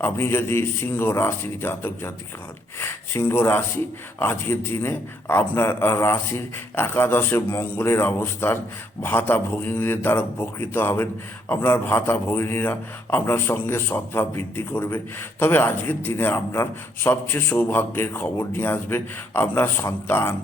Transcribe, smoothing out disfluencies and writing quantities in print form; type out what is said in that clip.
আপনি যদি সিংহ রাশির জাতক জাতিকা হন, সিংহ রাশি আজকের দিনে আপনার রাশির একাদশে মঙ্গলের অবস্থান, ভাতা ভগিনীদের দ্বারা উপকৃত হবেন। আপনার ভাতা ভগিনীরা আপনার সঙ্গে সদ্ভাব বৃদ্ধি করবে। তবে আজকের দিনে আপনার সবচেয়ে সৌভাগ্যের খবর নিয়ে আসবে আপনার সন্তান।